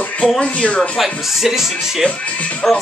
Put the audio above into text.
Born here or apply for citizenship, or I'll